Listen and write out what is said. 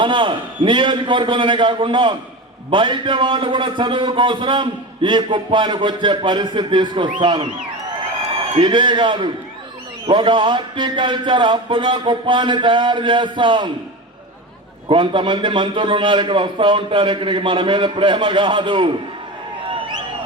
మన నియోజకవర్గంలోనే కాకుండా బయట వాళ్ళు కూడా చదువు కోసం ఈ కుప్పానికి వచ్చే పరిస్థితి తీసుకొస్తాను. ఇదే కాదు, ఒక హార్టికల్చర్ హబ్గా కుప్పాన్ని తయారు చేస్తాం. కొంతమంది మంత్రులు ఉన్నారు ఇక్కడ, వస్తా ఉంటారు ఇక్కడికి, మన మీద ప్రేమ కాదు.